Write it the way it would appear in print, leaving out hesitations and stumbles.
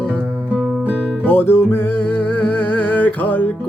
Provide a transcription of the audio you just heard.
어둠에 갈.